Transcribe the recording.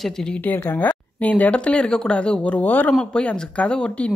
திட்டிக்கிட்டே இருக்காங்க. நீ இந்த இடத்துல இருக்கக்கூடாது, ஒரு ஓரமாக போய் அந்த கதை ஒட்டி.